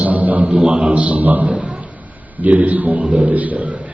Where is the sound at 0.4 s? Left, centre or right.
Right.